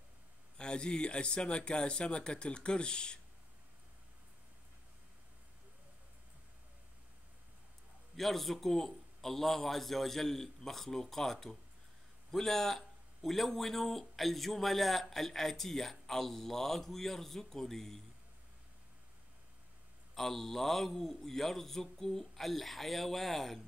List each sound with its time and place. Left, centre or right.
0.6 s speech: left
8.2 s a man's voice: centre
20.2 s a man's voice: centre